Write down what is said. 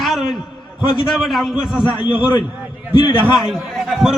আর কয় কিতা বেটা, আমগো চাচা ইয়ে করইন, বিড়িটা খাই। পরে।